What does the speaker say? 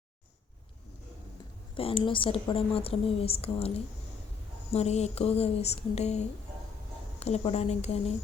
ప్యాన్లో సరిపడా మాత్రమే వేసుకోవాలి. మరి ఎక్కువగా వేసుకుంటే కలపడానికి కానీ.